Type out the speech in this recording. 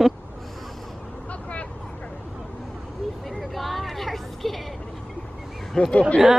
Oh crap. We forgot our skit.